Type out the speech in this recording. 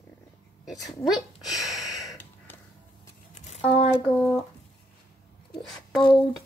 It's rich. I got it's bold.